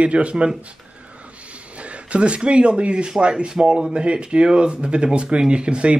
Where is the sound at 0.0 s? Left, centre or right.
Right.